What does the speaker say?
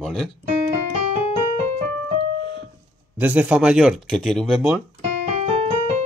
Bemoles. Desde fa mayor, que tiene un bemol.